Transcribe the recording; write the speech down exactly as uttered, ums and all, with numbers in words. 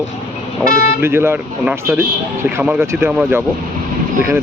আমাদের হুগলি জেলার নার্সারি, সেই খামারগাছিতে আমরা যাব, যেখানে।